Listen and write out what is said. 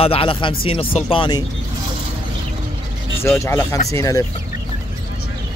هذا على 50 السلطاني، زوج على 50,000.